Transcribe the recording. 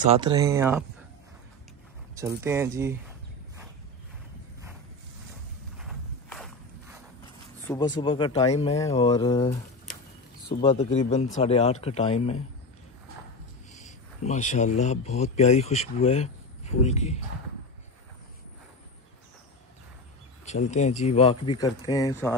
साथ रहे हैं आप। चलते हैं जी। सुबह सुबह का टाइम है और सुबह तकरीबन 8:30 का टाइम है। माशाअल्लाह बहुत प्यारी खुशबू है फूल की। चलते हैं जी, वॉक भी करते हैं साथ।